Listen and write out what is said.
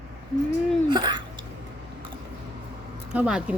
ถ้าว่ากิน